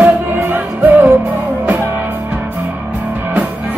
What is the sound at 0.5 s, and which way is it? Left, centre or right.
Music, right.